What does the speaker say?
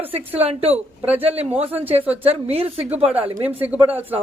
6 అంటూ ప్రజల్ని మోసం చేసి వచ్చారు. మీరు సిగ్గుపడాలి, మేము సిగ్గుపడాల్సిన.